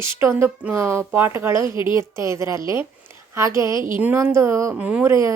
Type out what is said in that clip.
ಇಷ್ಟೊಂದು ಪಾಟ್ಗಳು ಹಿಡಿಯುತ್ತೆ ಇದರಲ್ಲಿ. ಹಾಗೆ ಇನ್ನೊಂದು ಮೂರು.